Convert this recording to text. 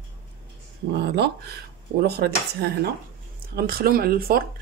Voilà، والاخرى درتها هنا. غندخلهم على الفرن.